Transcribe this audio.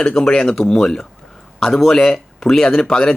എടുക്കുമ്പോഴേ അങ്ങ് തുമ്മുമല്ലോ. അതുപോലെ പുള്ളി അതിന് പകരം.